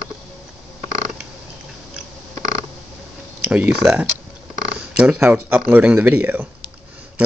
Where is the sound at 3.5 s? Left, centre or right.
Centre.